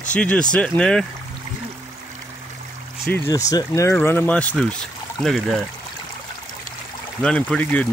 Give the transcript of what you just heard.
She just sitting there. She just sitting there running my sluice. Look at that. Running pretty good.